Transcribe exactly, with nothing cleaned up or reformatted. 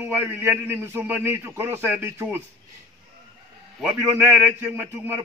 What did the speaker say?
Wi liendni misumba ni to koro osedhi chuth. Wabiro nere chieng' matung' mar.